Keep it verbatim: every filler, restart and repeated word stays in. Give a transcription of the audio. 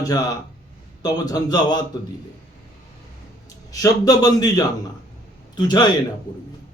माझ्या तव झंझावात दिले. शब्दबंदी ज्यांना तुझ्या येण्यापूर्वी.